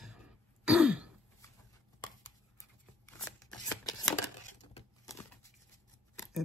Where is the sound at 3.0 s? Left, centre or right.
Centre.